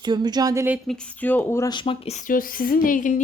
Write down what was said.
Mücadele etmek istiyor, uğraşmak istiyor. Sizinle ilgili.